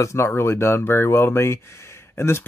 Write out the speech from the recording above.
It's not really done very well to me. And this